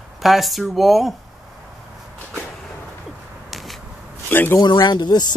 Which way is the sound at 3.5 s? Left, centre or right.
Centre.